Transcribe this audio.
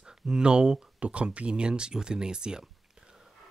No to convenience euthanasia.